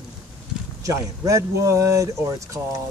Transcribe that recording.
giant redwood, or it's called